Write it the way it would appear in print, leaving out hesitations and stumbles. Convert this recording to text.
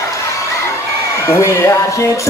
We out here.